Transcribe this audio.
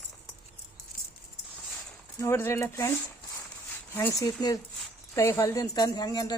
ನೋಡಿದ್ರಲ್ಲ ಫ್ರೆಂಡ್ಸ್, ಹೆಂಗೆ ಸೀತ್ ನೀರು ತೈ ಹೊಲದಿಂದ ತಂದು ಹೆಂಗೆ.